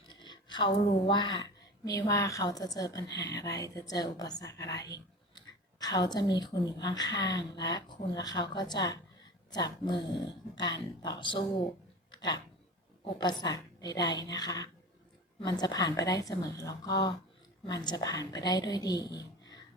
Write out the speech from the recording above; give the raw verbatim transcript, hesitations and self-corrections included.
เขารู้ว่าไม่ว่าเขาจะเจอปัญหาอะไร จะเจออุปสรรคอะไร เขาจะมีคุณอยู่ข้างๆ และคุณและเขาก็จะจับมือกันต่อสู้กับอุปสรรคใดๆนะคะ มันจะผ่านไปได้เสมอ แล้วก็มันจะผ่านไปได้ด้วยดี